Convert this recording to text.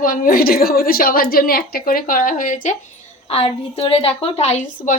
আমি ওইটা খাবো। তো সবার জন্য একটা করে করা হয়েছে। আর ভিতরে দেখো টাইলস।